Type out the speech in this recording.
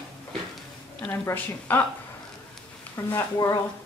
And I'm brushing up from that whorl.